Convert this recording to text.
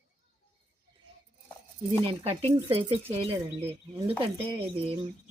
ఇది నేను కటింగ్స్ అయితే చేయలేదండి, ఎందుకంటే ఇది.